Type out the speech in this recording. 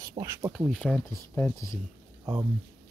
Swashbuckly fantasy.